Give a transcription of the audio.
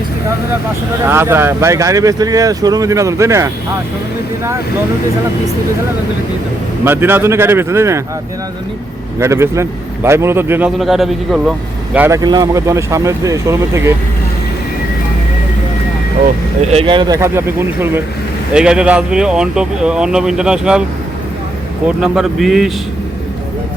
500 টাকা। আচ্ছা ভাই, গাড়ি বেচতে গিয়ে শোরুমে দিনার জন্য, তাই না? হ্যাঁ, শোরুমে দিনা লোন উঠেছিলাম, কিস্তি উঠেছিলাম, ওগুলো দিয়ে দেবো। মানে দিনার জন্য গাড়ি বেচলেন, তাই না? হ্যাঁ, দেনার জন্য। গাড়িটা বেচলেন ভাই, মূলত দিনার জন্য গাড়িটা বিক্রি করলো। গাড়িটা কিনলাম আমাকে দোকানের সামনে শোরুমের থেকে। ও, এই গাড়িটা দেখা দিই আপনি কোন শোরুমের। এই গাড়িটা রাজবাড়ি অর্ণব international, code number 20।